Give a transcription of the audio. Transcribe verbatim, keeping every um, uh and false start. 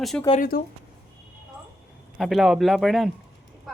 શું કર્યું તું? આ પેલા અબલા પડ્યા ને.